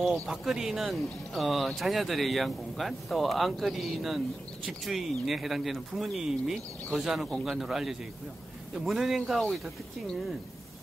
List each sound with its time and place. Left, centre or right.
0.3 s speech: centre